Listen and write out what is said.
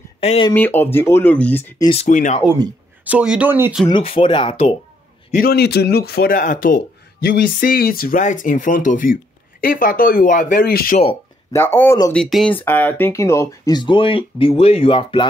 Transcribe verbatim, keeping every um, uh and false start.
Enemy of the Oloris is Queen Naomi. So you don't need to look further at all. You don't need to look further at all. You will see it right in front of you. If at all you are very sure that all of the things I are thinking of is going the way you have planned.